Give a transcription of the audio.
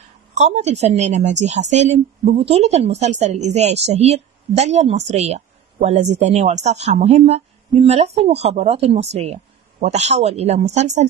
قامت الفنانة مديحة سالم ببطولة المسلسل الإذاعي الشهير داليا المصرية، والذي تناول صفحة مهمة من ملف المخابرات المصرية وتحول إلى مسلسل.